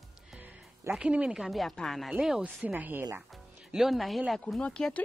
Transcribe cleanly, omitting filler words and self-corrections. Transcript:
Lakini mi nikaambia hapana, leo sina hela, leo nina hela ya kununua kiatu.